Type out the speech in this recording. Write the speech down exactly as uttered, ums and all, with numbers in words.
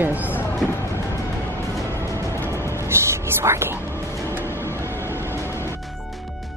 Yes. Shh, he's working.